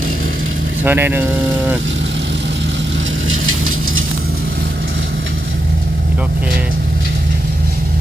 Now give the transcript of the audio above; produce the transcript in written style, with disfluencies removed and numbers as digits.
그 전에는 이렇게.